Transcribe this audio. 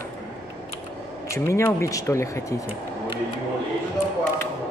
Че, меня убить, что ли, хотите?